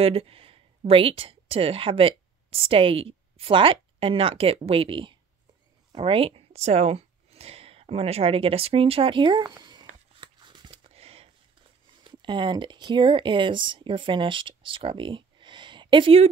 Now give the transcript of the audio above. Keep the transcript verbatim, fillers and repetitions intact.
Rate to have it stay flat and not get wavy. All right, so I'm gonna try to get a screenshot here. And here is your finished scrubby. If you